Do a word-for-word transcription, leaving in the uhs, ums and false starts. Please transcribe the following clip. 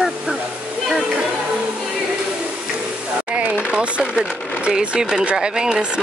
Hey, most of the days we've been driving, this